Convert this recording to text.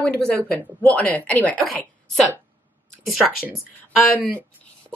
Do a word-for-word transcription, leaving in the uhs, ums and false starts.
Window was open. What on earth? Anyway, okay, so distractions. Um,